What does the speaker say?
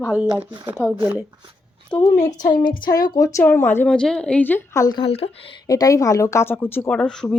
ভালো লাগে কোথাও গেলে। তবু মেঘ ছাই মেঘ ছাইও করছে আবার মাঝে মাঝে, এই যে হালকা হালকা, এটাই ভালো, কাচাকুচি করার সুবিধা।